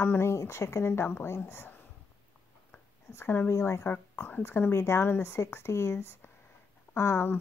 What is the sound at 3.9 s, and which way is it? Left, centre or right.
Speech, left.